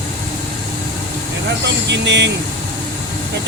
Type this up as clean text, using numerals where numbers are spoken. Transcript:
แต่ถ้าต้มกินเอง ก็